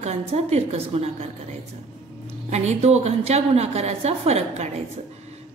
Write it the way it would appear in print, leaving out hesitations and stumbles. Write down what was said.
अंकांचा तिरकस गुणाकार करायचा आणि दोघांच्या गुणाकाराचा फरक काढायचा.